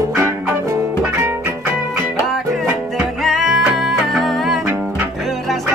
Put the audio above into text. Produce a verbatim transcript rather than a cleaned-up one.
Bakat dengan keras.